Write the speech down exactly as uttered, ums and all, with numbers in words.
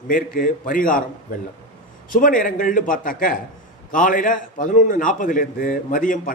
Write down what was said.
மேற்கு, பரிகாரம் வெள்ளம். சுப நேரங்கள்னு பார்த்தாக்க காலையில் பதினொன்று நாற்பதுலேருந்து மதியம்.